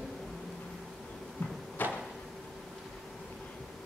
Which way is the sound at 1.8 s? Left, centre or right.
Left.